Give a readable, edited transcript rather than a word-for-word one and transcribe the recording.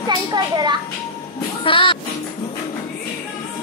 Send कर जरा। हाँ।